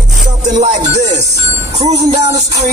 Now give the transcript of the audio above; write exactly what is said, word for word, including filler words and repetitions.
Something like this. Cruising down the street.